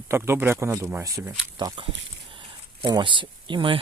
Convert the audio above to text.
Так добре, як вона думає собі. Так. Ось. І ми.